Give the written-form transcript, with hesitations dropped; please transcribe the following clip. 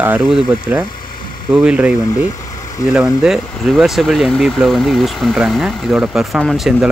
6010 two wheel drive வண்டி. இதில் வந்து reversible MP flow வந்து யூஸ் பண்ணுறாங்க. இதோட பர்ஃபார்மன்ஸ் எந்த